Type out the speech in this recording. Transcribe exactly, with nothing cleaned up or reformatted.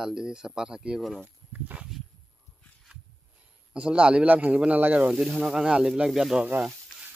আলি চেপা থাকিয়ে গ'ল আৰু। আচলতে আলিবিলাক ভাঙিব নালাগে, ৰঞ্জিত ধানৰ কাৰণে আলিবিলাক বিৰাট দৰকাৰ।